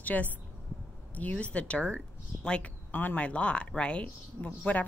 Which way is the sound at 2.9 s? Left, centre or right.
Left.